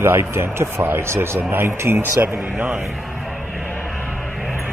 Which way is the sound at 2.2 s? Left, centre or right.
Right.